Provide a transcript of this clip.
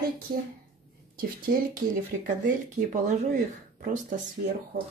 Тефтельки или фрикадельки и положу их просто сверху.